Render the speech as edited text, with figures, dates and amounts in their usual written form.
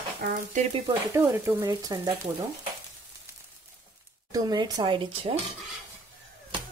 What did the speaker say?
திருப்பி போட்டுட்டு ஒரு 2 மினிட்ஸ் வந்தால் போதும். 2 மினிட்ஸ் ஆயிடுச்சு.